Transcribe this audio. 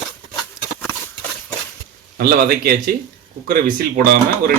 நல்லா வதக்கியாச்சு. குக்கரை விசில் போடாமல் ஒரு